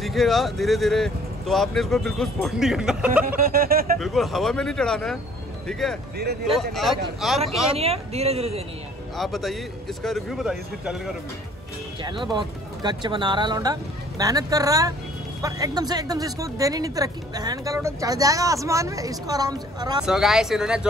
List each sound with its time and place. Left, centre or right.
0.0 s speech: centre
3.3 s a sound: right
4.0 s speech: centre
7.7 s speech: right
9.1 s speech: centre
12.0 s speech: centre
20.0 s speech: centre